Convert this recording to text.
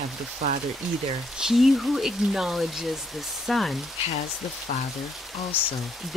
Have the Father either. He who acknowledges the Son has the Father also.